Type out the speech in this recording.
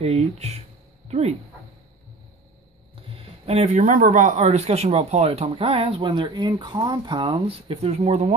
H3. And if you remember about our discussion about polyatomic ions, when they're in compounds, if there's more than